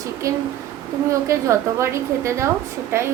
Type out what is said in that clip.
Chicken তুমি ওকে যতবারই খেতে দাও সেটাই।